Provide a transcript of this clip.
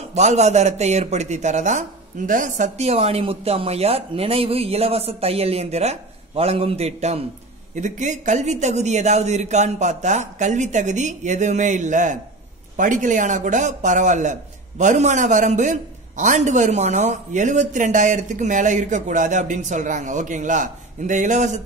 வாழ்வாதாரத்தை ஏற்படுத்தி தரதான் இந்த சத்தியவாணி முத்து அம்மையார் நினைவு இலவச தையல் இயந்திர வழங்கும் திட்டம். இதுக்கு கல்வி தகுதி ஏதாவது இருக்கான்னு பார்த்தா கல்வி தகுதி எதுவுமே இல்லை. படிக்கலையானா கூட பரவாயில்ல. வருமான வரம்பு ஆண்டு வருமானம் 72,000க்கு மேல இருக்கக்கூடாது அப்படின்னு சொல்றாங்க. ஓகேங்களா? இந்த இலவச